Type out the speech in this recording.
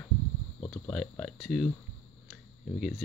Multiply it by 2, and we get